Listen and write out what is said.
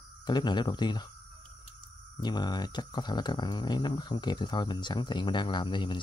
Cái clip này clip đầu tiên thôi, nhưng mà chắc có thể là các bạn ấy nắm bắt không kịp thì thôi, mình sẵn tiện mình đang làm thì mình.